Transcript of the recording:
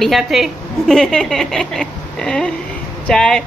बढ़िया थे। चाय।